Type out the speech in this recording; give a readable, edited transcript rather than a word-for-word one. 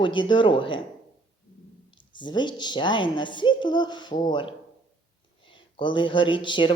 Дороги? Звичайно, світлофор. Коли горить червоний.